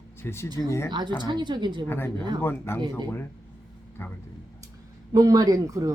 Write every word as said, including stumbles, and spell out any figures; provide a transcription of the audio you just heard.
제 시 중에 아주 하나, 창의적인 하나입니다. 제목이네요. 한번 낭송을 부탁을 드립니다. 목마른 구름.